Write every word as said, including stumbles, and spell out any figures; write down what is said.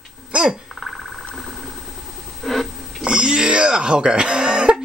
Eh. Yeah, okay.